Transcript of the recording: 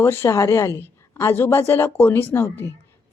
शहारे आले. आजूबाजूला कोणीच नव्हते.